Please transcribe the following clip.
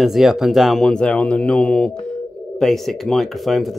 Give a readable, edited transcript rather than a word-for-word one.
There's the up and down ones there on the normal basic microphone for the